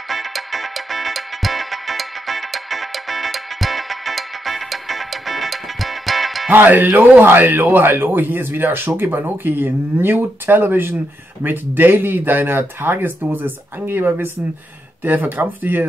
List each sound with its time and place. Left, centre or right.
0.1 s music: centre
6.5 s speech: right